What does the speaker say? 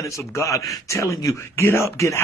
Of God telling you, get up, get